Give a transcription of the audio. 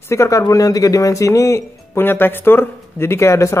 Stiker karbon yang tiga dimensi ini punya tekstur, jadi kayak ada